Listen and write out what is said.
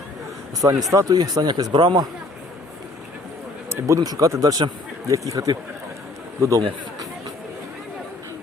Останні статуї, остання якась брама. І будемо шукати далі, як їхати додому.